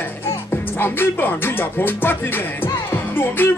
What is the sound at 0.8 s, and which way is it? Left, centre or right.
Music, left.